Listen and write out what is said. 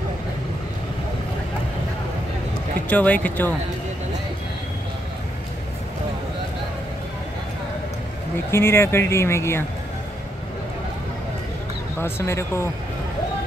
खिंचो भाई खिंचो, देख ही नहीं रहा केड़ी टीम है आ। बस मेरे को।